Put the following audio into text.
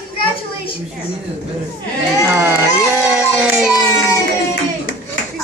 Congratulations. Yay!